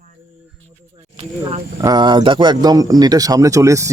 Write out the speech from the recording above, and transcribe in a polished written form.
দেখো একদম নেটের সামনে চলে এসেছি।